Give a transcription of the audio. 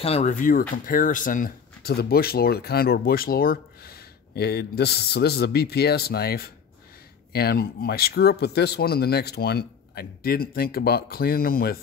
Kind of review or comparison to the Bushlore, the Condor Bushlore. This is a BPS knife, and my screw up with this one and the next one, I didn't think about cleaning them with